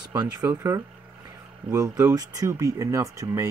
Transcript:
Sponge filter. Will those two be enough to make